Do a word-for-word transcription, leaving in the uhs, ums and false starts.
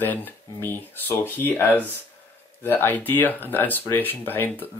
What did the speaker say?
Then me. So he is the idea and the inspiration behind.